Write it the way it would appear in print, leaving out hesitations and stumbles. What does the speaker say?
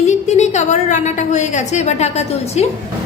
Minute তিনেক আবারও রান্নাটা হয়ে গেছে। এবার ঢাকা তুলছি।